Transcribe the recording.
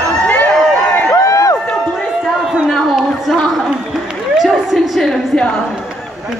I'm still blissed out from that whole song. Justin Chittams, y'all.